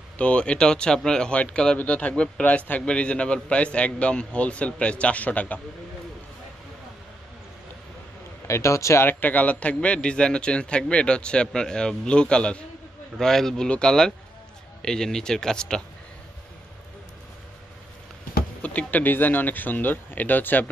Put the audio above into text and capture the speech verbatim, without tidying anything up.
তো এটা হচ্ছে আপনার হোয়াইট কালার ভিতরে থাকবে, প্রাইস থাকবে রিজনেবল প্রাইস, একদম হোলসেল প্রাইস চারশো টাকা। এটা হচ্ছে আরেকটা কালার থাকবে, ডিজাইনও চেঞ্জ থাকবে। এটা হচ্ছে আপনার blue colour, royal blue colour. এই যে নিচের কাজটা, প্রত্যেকটা ডিজাইন অনেক সুন্দর। এটা হচ্ছে আপনার।